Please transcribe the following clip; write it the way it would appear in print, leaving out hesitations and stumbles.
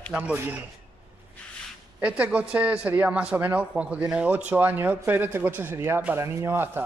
Lamborghini. Este coche sería más o menos, Juanjo tiene 8 años, pero este coche sería para niños hasta